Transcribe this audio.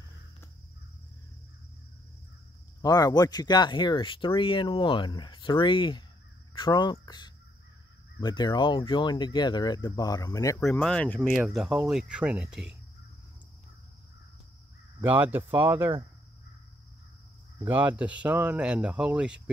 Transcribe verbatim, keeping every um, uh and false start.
All right, what you got here is three in one. Three trunks, but they're all joined together at the bottom. And it reminds me of the Holy Trinity. God the Father, God the Son, and the Holy Spirit.